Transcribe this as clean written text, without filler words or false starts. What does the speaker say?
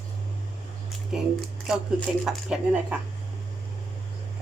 แกงก็คือแกงผักเผ็ดนี่แหละค่ะ